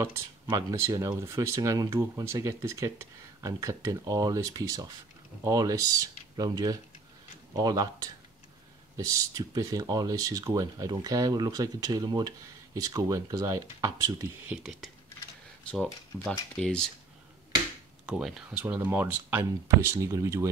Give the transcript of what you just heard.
Got magnets here now. The first thing I'm going to do once I get this kit, I'm cutting all this piece off. All this round here, all that, this stupid thing, all this is going. I don't care what it looks like in trailer mode, it's going because I absolutely hate it. So that is going. That's one of the mods I'm personally going to be doing.